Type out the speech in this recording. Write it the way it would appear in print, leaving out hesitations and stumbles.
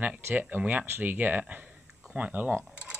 Connect it, and we actually get quite a lot.